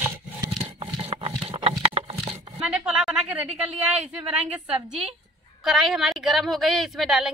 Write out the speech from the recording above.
मैंने पुलाव बना के रेडी कर लिया है, इसमें बनाएंगे सब्जी। कढ़ाई हमारी गर्म हो गई है, इसमें डालेंगे।